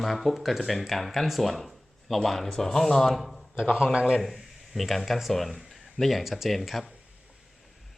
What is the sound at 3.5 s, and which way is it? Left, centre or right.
Speech, centre.